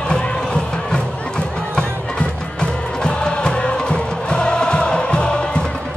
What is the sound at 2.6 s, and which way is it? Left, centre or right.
Music, centre.